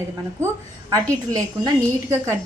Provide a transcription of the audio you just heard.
మనకు అటు ఇటు లేకుండా నీట్గా కట్.